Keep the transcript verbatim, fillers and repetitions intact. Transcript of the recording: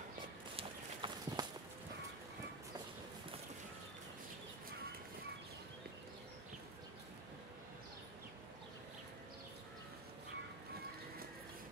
(no speech)